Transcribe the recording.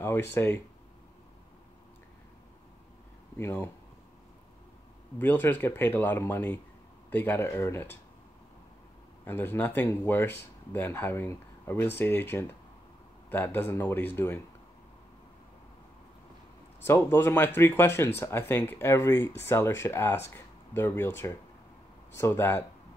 I always say, realtors get paid a lot of money. They got to earn it. And there's nothing worse than having a real estate agent that doesn't know what he's doing. So those are my three questions I think every seller should ask their realtor so that